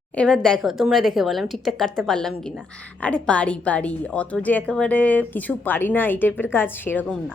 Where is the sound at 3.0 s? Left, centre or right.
Left.